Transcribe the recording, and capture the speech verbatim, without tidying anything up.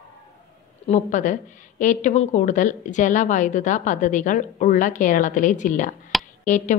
മുപ്പത്. ഏറ്റവും കൂടുതൽ ജലവൈദ്യുത പദ്ധതികൾ ഉള്ള കേരളത്തിലെ ജില്ല? ഏറ്റവും.